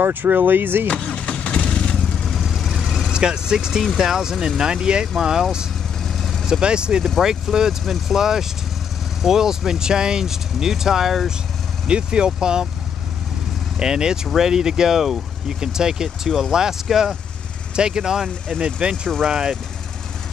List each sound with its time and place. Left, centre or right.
0.0 s speech: right
0.8 s vehicle: left
2.0 s vehicle: centre
2.7 s vehicle: centre
3.1 s speech: centre
6.1 s vehicle: centre
6.6 s speech: right
7.8 s speech: centre
8.2 s speech: centre
11.9 s speech: right
13.7 s speech: centre
17.7 s speech: centre